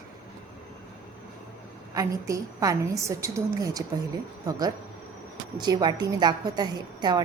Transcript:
आणि ते पाण्याने स्वच्छ धुवून घ्यायचे पहिले भगर. जे वाटी मी दाखवत आहे त्या.